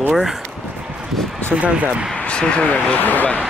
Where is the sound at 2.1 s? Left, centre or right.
Left.